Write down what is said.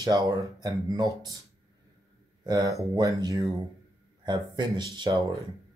Shower and not when you have finished showering.